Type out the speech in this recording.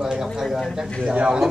Gặp thầy rồi chắc.